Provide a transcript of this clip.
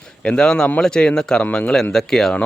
എന്താണ് നമ്മൾ ചെയ്യുന്ന കർമ്മങ്ങൾ എന്തൊക്കെയാണോ.